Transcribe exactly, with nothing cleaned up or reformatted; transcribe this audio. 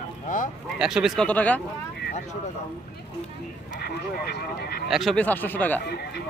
একশো পিস কত টাকা? একশো পিস আটশো টাকা।